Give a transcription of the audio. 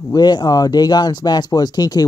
They got in Smash Bros. King K.